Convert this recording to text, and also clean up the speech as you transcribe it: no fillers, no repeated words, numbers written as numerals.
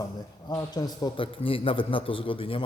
A często tak nie, nawet na to zgody nie ma.